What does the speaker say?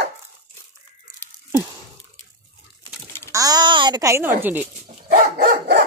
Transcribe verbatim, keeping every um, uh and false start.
ആ, എന്റെ കയ്യിൽ നിന്ന് പഠിച്ചോണ്ടി.